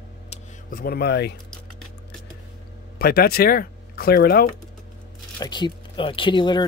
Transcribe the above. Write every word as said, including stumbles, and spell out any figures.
With one of my pipettes here, clear it out. I keep uh, kitty litter.